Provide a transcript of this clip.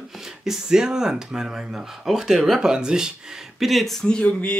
Ist sehr interessant, meiner Meinung nach. Auch der Rapper an sich. Bitte jetzt nicht irgendwie.